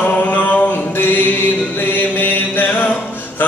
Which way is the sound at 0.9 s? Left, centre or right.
Left.